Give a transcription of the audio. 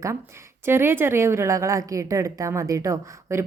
ചെറിയ ചെറിയ ഉരുളകളാക്കിയിട്ട് എടുത്താൽ മതി കേട്ടോ. ഒരു.